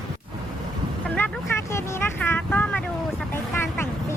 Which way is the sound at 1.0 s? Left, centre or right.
Centre.